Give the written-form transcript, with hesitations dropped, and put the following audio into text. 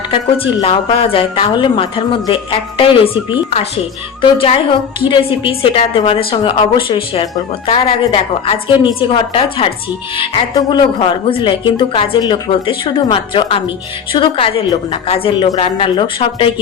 টাটকা কচি লাউ পাওয়া যায় তাহলে মাথার মধ্যে একটাই রেসিপি আসে। তো যাই হোক, কি রেসিপি সেটা তোমাদের সঙ্গে অবশ্যই শেয়ার করব। তার আগে দেখো, আজকে নিচে ঘরটা ছাড়ছি, এতগুলো ঘর বুঝলে, কিন্তু কাজের লোক বলতে শুধুমাত্র আমি। শুধু কাজের লোক না, কাজের লোক, রান্নার লোক সবটাই।